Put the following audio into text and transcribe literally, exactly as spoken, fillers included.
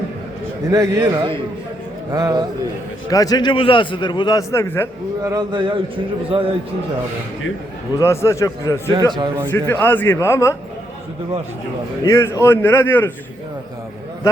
İnek iyi la. Ha. Kaçıncı buzağısıdır? Buzağısı da güzel. Bu herhalde ya üçüncü buzağı ya ikinci abi. Buzağısı da çok güzel. Sütü, Genç hayvan, genç. sütü az gibi ama Sütü var, sütü var. yüz on lira diyoruz. Evet abi.